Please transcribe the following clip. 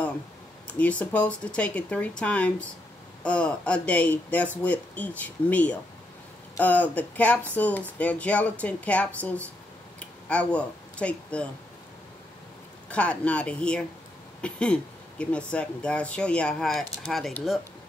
You're supposed to take it 3 times a day. That's with each meal. The capsules, they're gelatin capsules. I will take the cotton out of here. Give me a second, guys. Show y'all how they look.